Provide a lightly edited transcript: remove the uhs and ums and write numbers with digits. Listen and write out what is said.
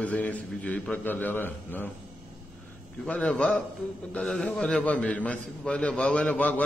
Aí nesse vídeo aí pra galera, não. Que vai levar, a galera já vai levar mesmo, mas se vai levar, vai levar agora.